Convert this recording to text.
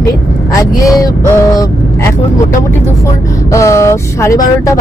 আজকে এখন মোটামুটি দুপুর 12:30।